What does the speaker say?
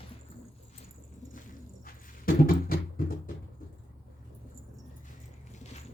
(no speech)